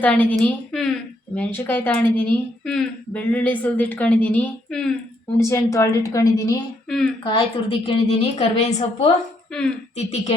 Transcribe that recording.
ತಗೊಂಡಿದ್ದೀನಿ. ಮೆಣಸಿನ್ಕಾಯಿ ತಗೊಂಡಿದ್ದೀನಿ. ಬೆಳ್ಳುಳ್ಳಿ ಸುಲ್ದಿಟ್ಕೊಂಡಿದ್ದೀನಿ. ಹುಣಸೆಹಣ್ಣು ತೊಳೆದಿಟ್ಕೊಂಡಿದ್ದೀನಿ. ಕಾಯಿ ತುರ್ದಿಕ್ಕೊಂಡಿದ್ದೀನಿ. ಕರ್ಬೇವಿನ ಸೊಪ್ಪು ತಿತ್ತಿಕ್ಕೊಂಡಿದ್ದೀನಿ.